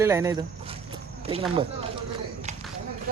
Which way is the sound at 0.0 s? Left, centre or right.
Centre.